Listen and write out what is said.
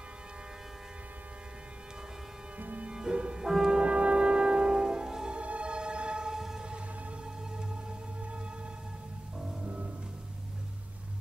(no speech)